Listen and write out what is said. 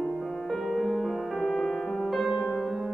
(no speech)